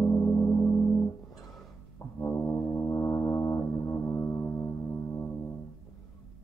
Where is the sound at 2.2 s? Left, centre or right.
Left.